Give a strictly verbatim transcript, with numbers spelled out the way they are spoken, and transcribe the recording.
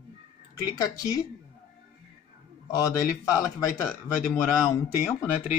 Clica aqui. Ó, daí ele fala que vai, tá, vai demorar um tempo, né?